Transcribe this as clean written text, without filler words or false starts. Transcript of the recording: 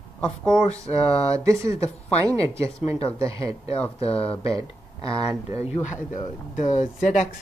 Of course, this is the fine adjustment of the head of the bed, and you have the z-axis.